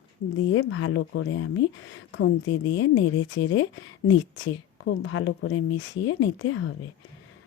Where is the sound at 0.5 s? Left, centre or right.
Left.